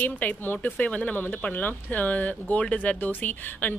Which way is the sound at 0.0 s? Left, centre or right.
Left.